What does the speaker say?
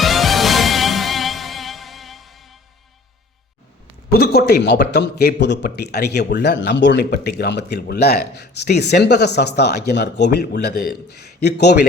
புதுக்கோட்டை மாவட்டம் புதுப்பட்டி அருகே உள்ள நம்பூரணிப்பட்டி கிராமத்தில் உள்ள ஸ்ரீ செண்பக சாஸ்தா ஐயனார் கோவில் உள்ளது. இக்கோவிலை